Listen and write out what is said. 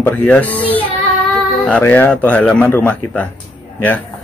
Memperhias area atau halaman rumah kita ya.